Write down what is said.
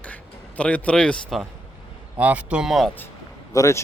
3300. Автомат. До речі,